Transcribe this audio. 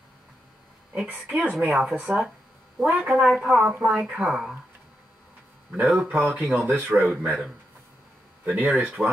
Excuse me, officer. Where can I park my car? No parking on this road, madam. The nearest one.